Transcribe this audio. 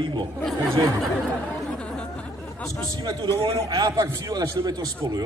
jídlo. Takže zkusíme tu dovolenou a já pak přijdu a začneme to spolu, jo?